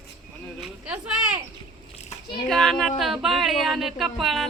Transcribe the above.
कसं आहे? कानात बाळे आणि कपाळाला.